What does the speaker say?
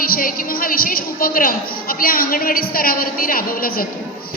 विषय किंवा हा विशेष उपक्रम आपल्या अंगणवाडी स्तरावरती राबवला जातो.